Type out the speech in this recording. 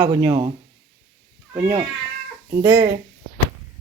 കുഞ്ഞു കുഞ്ഞു എന്തേ?